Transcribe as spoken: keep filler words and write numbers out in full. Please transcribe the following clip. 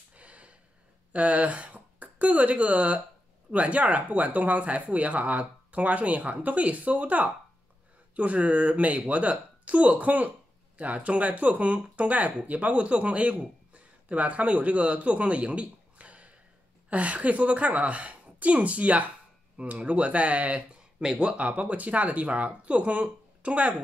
呃，各个这个软件啊，不管东方财富也好啊，同花顺也好，你都可以搜到，就是美国的做空啊，中概做空中概股，也包括做空 A 股，对吧？他们有这个做空的盈利，哎，可以搜搜看看啊。近期啊，嗯，如果在美国啊，包括其他的地方啊，做空中概股。